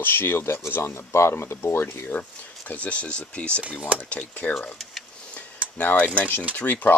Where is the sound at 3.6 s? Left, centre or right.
Right.